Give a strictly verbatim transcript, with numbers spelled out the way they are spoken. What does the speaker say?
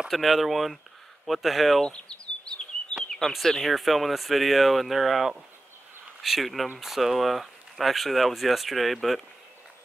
Another one. What the hell? I'm sitting here filming this video and they're out shooting them. So uh, actually that was yesterday, but.